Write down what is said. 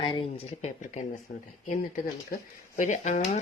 അര ഇഞ്ചിൽ paper canvas മുറിക്കാം. എന്നിട്ട് നമുക്ക് ഒരു 6